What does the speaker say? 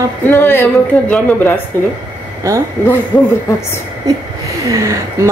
Não, é o meu que dói meu braço, entendeu? Hã? Dói meu braço.